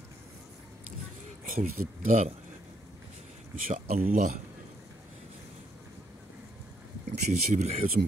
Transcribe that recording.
الخبز الدار ان شاء الله. نمشي نجيب الحوت.